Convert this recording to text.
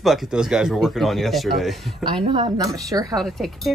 Bucket those guys were working on yesterday. I know, I'm not sure how to take a picture.